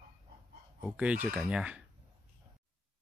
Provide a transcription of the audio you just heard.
Ok chưa cả nhà?